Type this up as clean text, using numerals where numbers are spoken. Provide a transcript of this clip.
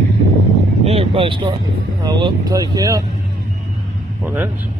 Everybody's starting to pile up and take out. Well, that's